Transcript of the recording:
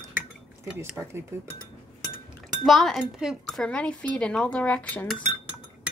It's gonna be a sparkly poop. Vomit and poop for many feet in all directions.